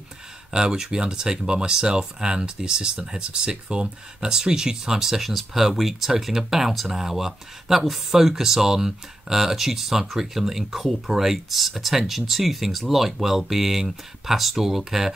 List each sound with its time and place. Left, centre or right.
0.5 s speech: centre